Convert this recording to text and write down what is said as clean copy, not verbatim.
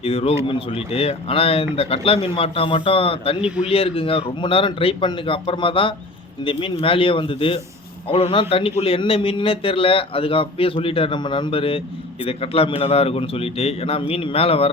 இது ரோகு மீன் சொல்லிட்டு. ஆனால் இந்த கட்லா மீன் மாட்டினா மட்டும் தண்ணிக்குள்ளேயே இருக்குங்க. ரொம்ப நேரம் ட்ரை பண்ணதுக்கு அப்புறமா தான் இந்த மீன் மேலேயே வந்தது. அவ்வளோ நேரம் தண்ணிக்குள்ளே என்ன மீன்னே தெரில. அதுக்கு அப்பயே சொல்லிட்டார் நம்ம நண்பர், இது கட்லா மீனாக தான் இருக்கும்னு சொல்லிட்டு. ஏன்னா மீன் மேலே.